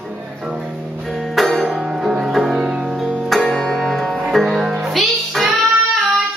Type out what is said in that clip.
Fish are.